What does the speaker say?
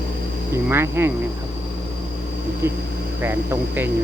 กิ่งไม้แห้งนะครับ ที่แขวนตรงเตงอยู่